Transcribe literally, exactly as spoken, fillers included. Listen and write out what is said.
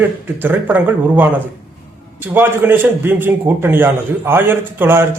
எட்டு திரைப்படங்கள் உருவானது. சிவாஜி கணேசன் பீம்சிங் கூட்டணியானது ஆயிரத்தி தொள்ளாயிரத்தி.